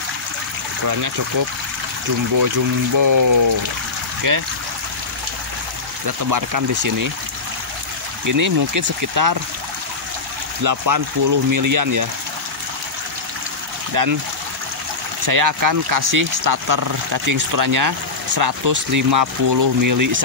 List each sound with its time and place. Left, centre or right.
3.0 s speech: right
6.0 s speech: right
8.3 s speech: right
10.6 s speech: right
14.0 s speech: right
15.2 s speech: right